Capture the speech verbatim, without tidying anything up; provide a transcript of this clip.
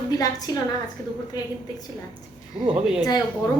অব্দি লাগছিল না, আজকে দুপুর থেকে কিন্তু দেখছি লাগছে। শুরু হবে। যাই হোক, গরম।